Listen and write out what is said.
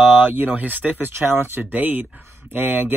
You know, his stiffest challenge to date, and